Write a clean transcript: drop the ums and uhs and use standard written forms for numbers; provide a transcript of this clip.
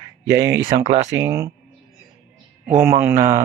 Yan yung isang klaseng umang na.